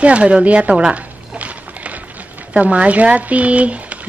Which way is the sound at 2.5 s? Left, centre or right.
Right.